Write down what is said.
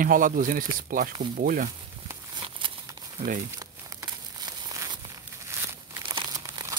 Enroladozinho nesses plástico bolha. Olha aí.